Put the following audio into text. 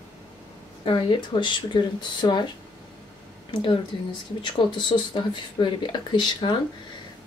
Gayet hoş bir görüntüsü var. Gördüğünüz gibi çikolata sosu da hafif böyle bir akışkan.